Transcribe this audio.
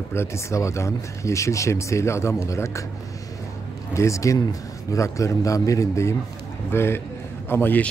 Bratislava'dan yeşil şemsiyeli adam olarak gezgin duraklarımdan birindeyim ve ama yeşil.